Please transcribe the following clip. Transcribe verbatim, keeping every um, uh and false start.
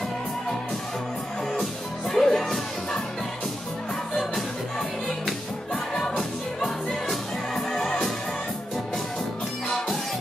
Switch.